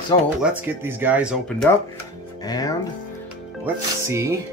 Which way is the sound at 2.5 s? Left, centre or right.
Centre.